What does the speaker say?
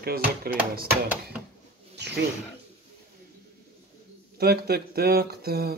Закрилась. Так. Що тут? Так.